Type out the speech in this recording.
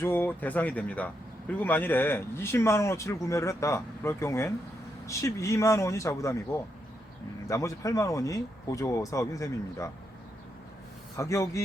보조 대상이 됩니다. 그리고 만일에 20만원어치를 구매를 했다 그럴 경우엔 12만원이 자부담이고 나머지 8만원이 보조 사업인 셈입니다. 가격이